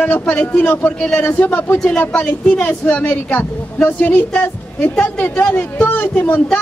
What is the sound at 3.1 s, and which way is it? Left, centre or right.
Speech, left.